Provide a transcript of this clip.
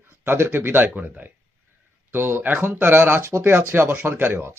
তাদেরকে বিদায় করে দেয়। তো এখন তারা রাজপথে আছে, আবার সরকারেও আছে।